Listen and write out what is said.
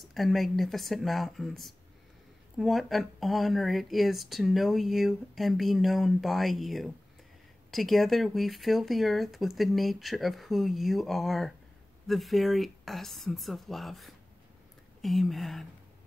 and magnificent mountains. What an honor it is to know you and be known by you. Together we fill the earth with the nature of who you are, the very essence of love. Amen.